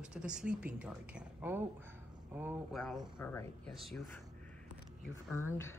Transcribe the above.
To the sleeping Darkhat. Oh, well, all right. Yes, you've earned